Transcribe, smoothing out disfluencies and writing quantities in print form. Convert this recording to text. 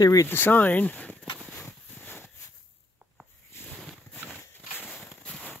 They read the sign.